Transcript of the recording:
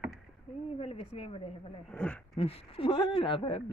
এইফালে বেছি মাৰিব দে, সেইফালে। নাথাকে।